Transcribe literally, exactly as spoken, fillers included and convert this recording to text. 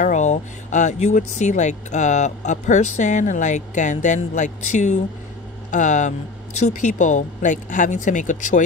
Uh, you would see like uh, a person and like and then like two um two people like having to make a choice.